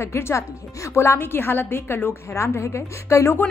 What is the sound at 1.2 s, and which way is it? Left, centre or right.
Speech, left.